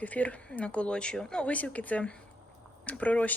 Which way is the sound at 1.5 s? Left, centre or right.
Left.